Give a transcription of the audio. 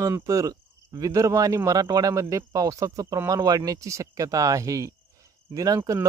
नंतर विदर्भ आणि मराठवाड्यामध्ये पावसाचं प्रमाण वाढण्याची शक्यता आहे. दिनांक 9.